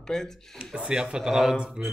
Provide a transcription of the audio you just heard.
Band. Sehr vertraut.